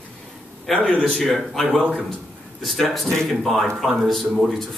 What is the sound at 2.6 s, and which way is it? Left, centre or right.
Speech, centre.